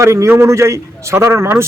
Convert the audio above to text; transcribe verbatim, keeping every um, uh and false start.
নিয়ম অনুযায়ী সাধারণ মানুষ।